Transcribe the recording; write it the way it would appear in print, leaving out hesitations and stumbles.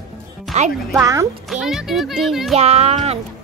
I bumped into Divyansh.